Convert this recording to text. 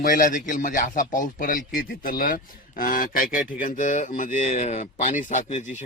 मुंबईला देखील म्हणजे असा पाऊस पडेल की तिथलं काही काही ठिकाणचं म्हणजे पाणी साचण्याची.